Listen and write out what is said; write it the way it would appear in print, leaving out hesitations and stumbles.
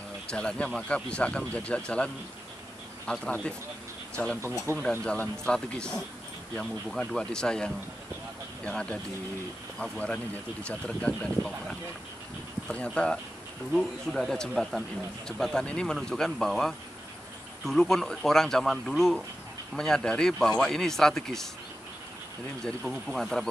Jalannya maka bisa akan menjadi jalan alternatif, jalan penghubung dan jalan strategis yang menghubungkan dua desa yang ada di Pabuaran ini, yaitu di Jatirenggang dan di Pabuaran Lor. Ternyata dulu sudah ada jembatan ini. Jembatan ini menunjukkan bahwa dulu pun orang zaman dulu menyadari bahwa ini strategis. Ini menjadi penghubung antara